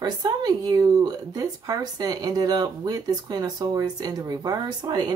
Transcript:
For some of you, this person ended up with this Queen of Swords in the reverse. Somebody